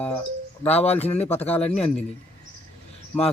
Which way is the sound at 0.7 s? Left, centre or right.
Left.